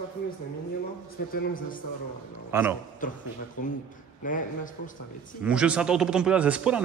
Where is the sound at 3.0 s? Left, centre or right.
Left.